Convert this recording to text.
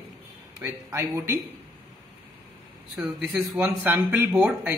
with IoT. So this is one sample board I